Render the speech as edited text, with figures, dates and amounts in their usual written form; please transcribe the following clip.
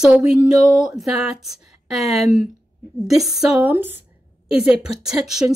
So we know that this Psalms is a protection.